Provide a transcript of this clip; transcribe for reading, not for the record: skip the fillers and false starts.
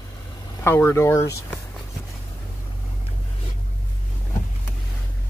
Power doors.